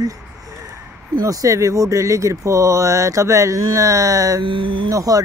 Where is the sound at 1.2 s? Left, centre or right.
Right.